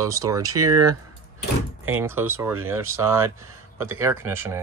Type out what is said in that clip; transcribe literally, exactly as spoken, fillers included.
Clothes storage here, hanging clothes storage on the other side, but the air conditioning.